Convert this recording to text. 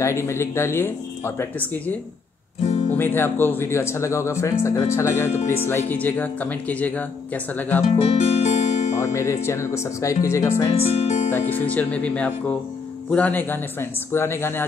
ID में लिख डालिए और प्रैक्टिस कीजिए। उम्मीद है आपको वीडियो अच्छा लगा होगा फ्रेंड्स। अगर अच्छा लगा है तो प्लीज़ लाइक कीजिएगा, कमेंट कीजिएगा कैसा लगा आपको, और मेरे चैनल को सब्सक्राइब कीजिएगा फ्रेंड्स, ताकि फ्यूचर में भी मैं आपको पुराने गाने फ्रेंड्स, पुराने गाने।